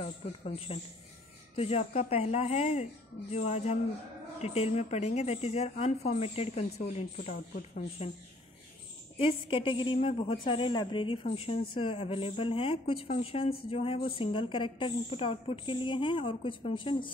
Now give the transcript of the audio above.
Output function. तो जो आपका पहला है जो आज हम डिटेल में पढ़ेंगे, that is your unformatted console input output function. इस कैटेगरी में बहुत सारे library functions available हैं। कुछ फंक्शंस जो हैं वो single character input output के लिए हैं और कुछ फंक्शन।